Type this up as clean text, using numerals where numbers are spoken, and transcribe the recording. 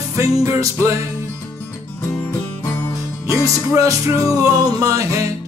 Fingers bled. Music rushed through all my head.